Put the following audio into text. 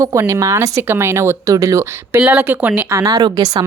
కొన్ని మానసికమైన ఒత్తిడులు, పిల్లలకి కొన్ని అనారోగ్య